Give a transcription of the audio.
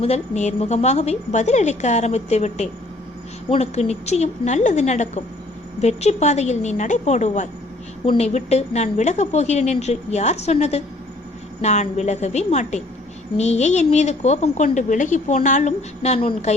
முதல் நேர்முகமாகவே பதிலளிக்க ஆரம்பித்து விட்டேன். உனக்கு நிச்சயம் நல்லது நடக்கும். வெற்றி பாதையில் நீ நடை போடுவாய். உன்னை விட்டு நான் விலகப் போகிறேன் என்று யார் சொன்னது? நான் விலகவே மாட்டேன். நீயே என் மீது கோபம் கொண்டு விலகி போனாலும் நான் உன் கை